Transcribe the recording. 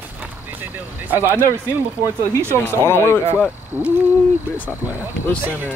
I was like, I never seen him before until he showed me something. Hold on, wait, flat. Ooh, bitch, stop playing. What's center?